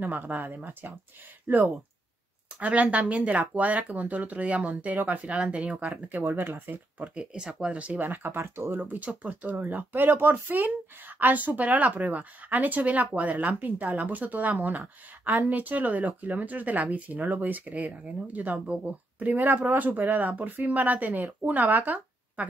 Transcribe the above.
No me agrada demasiado. Luego, hablan también de la cuadra que montó el otro día Montero, que al final han tenido que volverla a hacer, porque esa cuadra se iban a escapar todos los bichos por todos los lados. Pero por fin han superado la prueba. Han hecho bien la cuadra, la han pintado, la han puesto toda mona. Han hecho lo de los kilómetros de la bici, no lo podéis creer, ¿a que no? Yo tampoco. Primera prueba superada. Por fin van a tener una vaca para